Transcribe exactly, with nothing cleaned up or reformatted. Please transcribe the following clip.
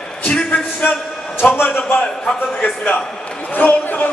기립해 주시면 정말 정말 감사드리겠습니다. 그 어느 때보다.